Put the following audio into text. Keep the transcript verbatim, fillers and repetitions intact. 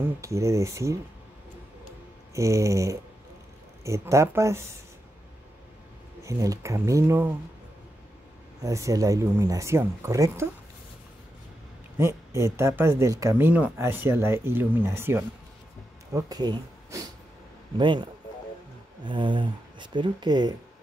Quiere decir eh, etapas en el camino hacia la iluminación, ¿correcto? Eh, etapas del camino hacia la iluminación. Ok. Bueno, uh, espero que.